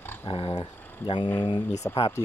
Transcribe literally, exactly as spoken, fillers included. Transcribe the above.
อ่ายังมีสภาพที่